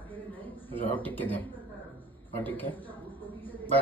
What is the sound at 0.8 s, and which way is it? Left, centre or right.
Speech, centre.